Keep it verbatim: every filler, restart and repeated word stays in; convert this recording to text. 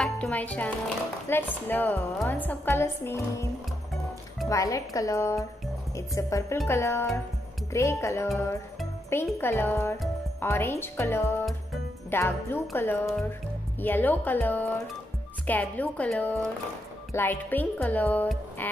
Back to my channel. Let's learn some colors name. Violet color, it's a purple color, grey color, pink color, orange color, dark blue color, yellow color, sky blue color, light pink color.